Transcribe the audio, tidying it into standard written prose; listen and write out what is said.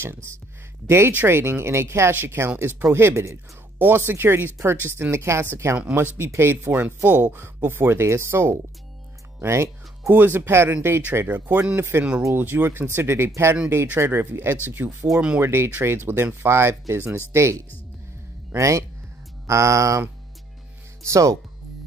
Day trading in a cash account is prohibited. All securities purchased in the cash account must be paid for in full before they are sold. Right? Who is a pattern day trader? According to FINRA rules, you are considered a pattern day trader if you execute 4 more day trades within 5 business days. Right? So,